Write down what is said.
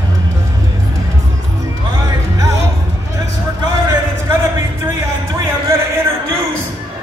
All right, now, disregard it. It's going to be 3 on 3. I'm going to introduce